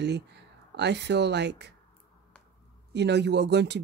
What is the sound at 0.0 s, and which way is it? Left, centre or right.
Speech, right.